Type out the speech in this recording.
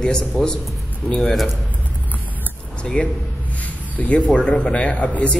दिया suppose new era, सही है। तो ये फोल्डर बनाया। अब इसी